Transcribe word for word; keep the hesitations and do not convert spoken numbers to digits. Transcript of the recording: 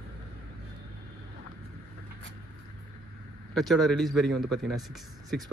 கிளச்சோட release bearing வந்து பார்த்தீங்கன்னா six six.